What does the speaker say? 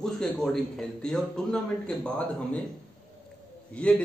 उसके अकॉर्डिंग खेलती है। और टूर्नामेंट के बाद हमें ये।